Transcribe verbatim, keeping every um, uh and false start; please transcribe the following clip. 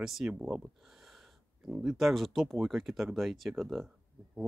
Россия была бы. И так же топовой, как и тогда, и те года.